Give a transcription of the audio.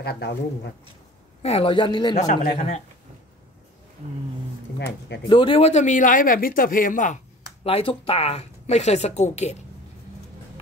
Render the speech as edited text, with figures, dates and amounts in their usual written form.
กัดดาวรุ่งครับ แม่รอยันนี่เล่น แล้วสับอะไรครับเนี่ย ที่ง่ายที่กระติก ดูดิว่าจะมี ride แบบมิสเตอร์เพมเปล่า ride ทุกตาไม่เคยสกูเกต